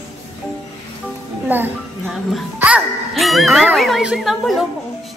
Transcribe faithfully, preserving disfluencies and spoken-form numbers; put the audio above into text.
Ma. Mama. Ah! Ay, no, shit na balo.